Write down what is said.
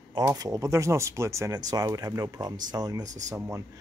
awful, but there's no splits in it, so I would have no problem selling this to someone.